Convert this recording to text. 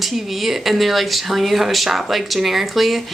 TV and they're like telling you how to shop like generically.